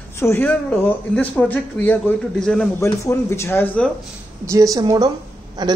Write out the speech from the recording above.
So here in this project we are going to design a mobile phone which has the GSM modem and